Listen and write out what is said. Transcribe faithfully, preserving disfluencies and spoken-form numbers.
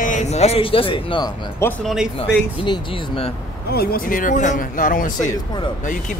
No, that's what, that's what, no, man. Busting on their no. face. You need Jesus, man. Oh, you want to see this porno? Man. No, I don't want to see it. No, you keep.